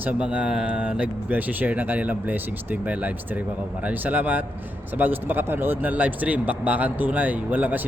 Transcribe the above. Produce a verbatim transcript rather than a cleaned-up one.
Sa mga nag-share ng kanilang blessings tuwing may live stream ako. Maraming salamat. Sa mga gusto makapanood ng live stream, Bakbakan Tunay. Walang kasi.